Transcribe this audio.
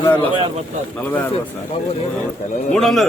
46 300.